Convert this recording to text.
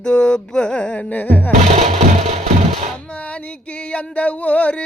தோப்பன அம்மானிக்கு அந்த ஒரு.